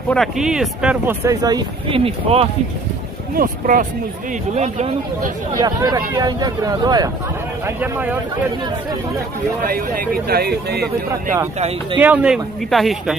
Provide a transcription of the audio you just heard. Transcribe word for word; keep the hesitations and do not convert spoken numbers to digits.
Por aqui, espero vocês aí firme e forte nos próximos vídeos. Lembrando que a feira aqui ainda é grande, olha. Ainda é maior do que a dia de segunda aqui. Eu acho que a feira de segunda vem pra cá. Quem é o nego guitarrista?